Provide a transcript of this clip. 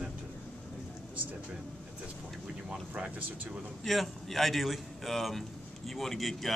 Them to step in at this point. Wouldn't you want to practice or two with them? Yeah, ideally. You want to get guys.